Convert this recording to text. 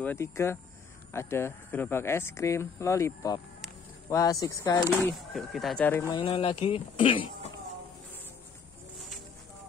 2, 3. Ada gerobak es krim, lollipop. Wah, asik sekali. Yuk kita cari mainan lagi.